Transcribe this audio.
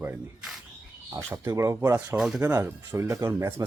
পারিনি। আর সবথেকে বড় ব্যাপার, আজ সকাল থেকে না শরীরটা কেমন ম্যাচ ম্যাচ।